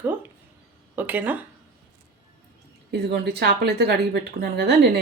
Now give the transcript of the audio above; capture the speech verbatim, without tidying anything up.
ఓకేనా? ఇదిగోండి, చేపలు అయితే కడిగి పెట్టుకున్నాను కదా నేను.